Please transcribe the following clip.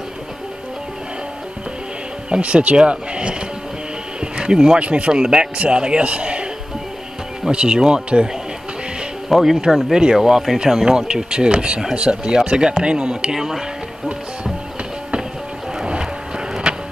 I can sit you up. You can watch me from the back side, I guess, much as you want to. Oh, you can turn the video off anytime you want to, too, so that's up to y'all. So I got paint on my camera. Whoops.